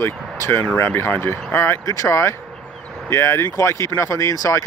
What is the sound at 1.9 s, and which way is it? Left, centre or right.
Speech, left.